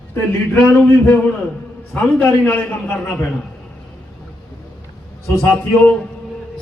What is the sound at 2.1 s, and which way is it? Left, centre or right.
Speech, left.